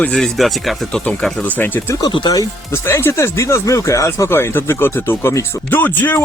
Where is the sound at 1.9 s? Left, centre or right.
Left.